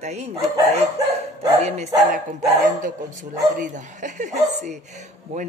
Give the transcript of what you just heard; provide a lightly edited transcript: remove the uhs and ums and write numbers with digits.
Ingrid por ahí también me están acompañando con su ladrido. Sí, bueno.